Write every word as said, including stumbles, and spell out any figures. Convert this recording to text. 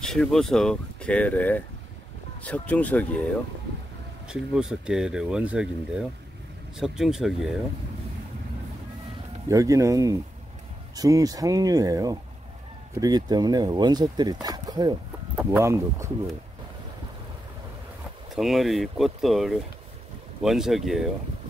칠보석 계열의 석중석이에요. 칠보석 계열의 원석인데요. 석중석이에요. 여기는 중상류예요. 그렇기 때문에 원석들이 다 커요. 모암도 크고요. 덩어리 꽃돌 원석이에요.